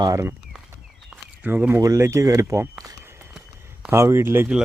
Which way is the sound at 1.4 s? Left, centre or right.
Right.